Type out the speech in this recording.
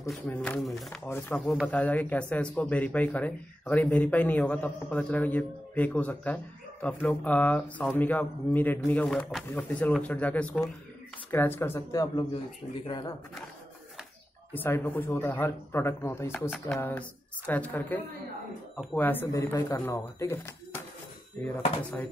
कुछ मैनुअल मिल रहा है और इसमें आपको बताया जाएगा कैसे इसको वेरीफाई करें। अगर ये वेरीफाई नहीं होगा तो आपको पता चलेगा ये फेक हो सकता है। तो आप लोग Xiaomi का, Mi, Redmi का ऑफिशियल वेबसाइट जाकर इसको स्क्रैच कर सकते हैं। आप लोग जो इसमें दिख रहा है ना, इस साइड पर कुछ होता है, हर प्रोडक्ट में होता है, इसको स्क्रैच करके आपको ऐसे वेरीफाई करना होगा, ठीक है। ये रखते हैं साइड।